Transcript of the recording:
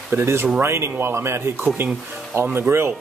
But it is raining while I'm out here cooking on the grill.